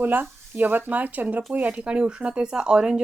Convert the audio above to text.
अकोला, यवतमाळ, चंद्रपूर या ठिकाणी उष्णतेचा ऑरेंज.